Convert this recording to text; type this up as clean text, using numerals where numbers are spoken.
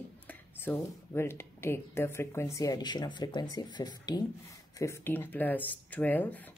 So we'll take the frequency, addition of frequency, 15, 15 plus 12.